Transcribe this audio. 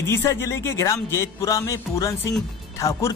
विदिशा जिले के ग्राम जैतपुरा में पूरन सिंह ठाकुर